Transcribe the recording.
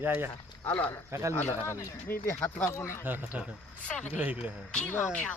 या या. आलो आलो. काकाला दिला, काकाला. मी बी हात लावतो ना. इकडे इकडे.